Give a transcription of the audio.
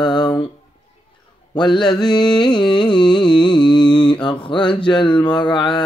والذي أخرج المرعى.